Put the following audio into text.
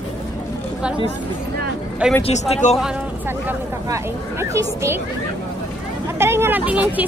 Cheese stick. Ay, may cheese stick oh. Kung anong, saan kami kakain. May cheese stick? Matry nga natin yung cheese.